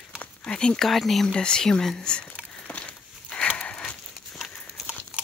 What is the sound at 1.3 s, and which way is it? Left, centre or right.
Speech, centre.